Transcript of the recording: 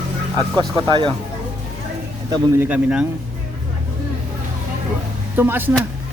At Costco tayo. Ito, bumili kami ng tumaas na.